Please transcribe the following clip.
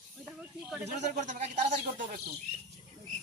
ওই দেখো কি করে। জোরে জোরে করতে হবে কাকি, তাড়াতাড়ি করতে হবে একটু।